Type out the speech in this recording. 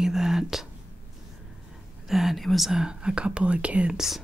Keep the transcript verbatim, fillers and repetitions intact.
That that it was a, a couple of kids.